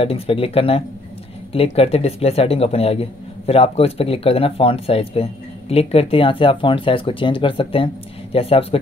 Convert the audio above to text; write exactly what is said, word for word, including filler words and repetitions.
Settings पे click करना है। क्लिक करते display setting open आएगी। फिर आपको इस पर क्लिक कर देना फॉन्ट साइज़ पे। क्लिक करते यहाँ से आप फॉन्ट साइज़ को चेंज कर सकते हैं। जैसे आप इसको।